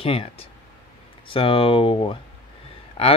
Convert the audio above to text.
Can't. So, I